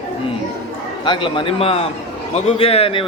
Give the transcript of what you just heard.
ಆಗ್ಲಮ್ಮ, ನಿಮ್ಮ ಮಗುಗೆ ನೀವು.